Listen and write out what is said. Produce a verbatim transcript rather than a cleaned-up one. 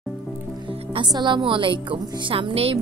আসসালামু আলাইকুম। সামনেই।